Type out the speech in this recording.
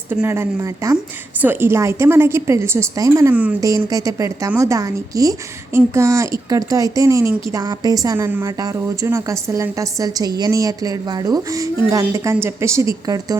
అనమాట. సో ఇలా అయితే మనకి ప్రిల్స్ వస్తాయి, మనం దేనికైతే పెడతామో దానికి. ఇంకా ఇక్కడితో అయితే నేను ఇంక ఇది ఆపేసాను అనమాట. ఆ రోజు నాకు అస్సలు అంటే అస్సలు చెయ్యనియట్లేడు వాడు, ఇంకా అందుకని చెప్పేసి ఇది ఇక్కడితో.